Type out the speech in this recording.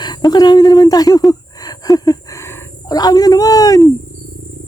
Nakarami na naman tayo. Marami na naman.